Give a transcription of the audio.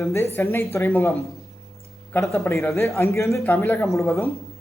சென்னை துறைமுகம் கடத்தப்படுகிறது. அங்கிருந்து தமிழகம் முழுவதும்.